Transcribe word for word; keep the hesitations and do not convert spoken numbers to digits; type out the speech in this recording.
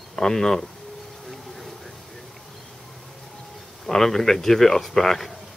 I don't know. I don't think they give it us back.